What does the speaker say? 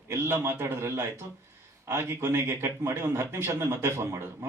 ಎಲ್ಲ ಮಾತಾಡಿದ್ರೆಲ್ಲ ಆಯಿತು. ಆಗಿ ಕೊನೆಗೆ ಕಟ್ ಮಾಡಿ ಒಂದು 10 ನಿಮಿಷ ಆದ್ಮೇಲೆ ಮತ್ತೆ ಫೋನ್ ಮಾಡಿದ್ರು.